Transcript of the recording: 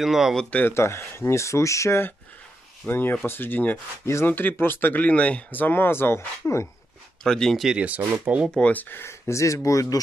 Стена вот эта несущая, на нее посередине. Изнутри просто глиной замазал, ну, ради интереса, оно полопалось. Здесь будет.